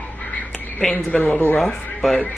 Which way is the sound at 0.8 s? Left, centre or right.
Centre.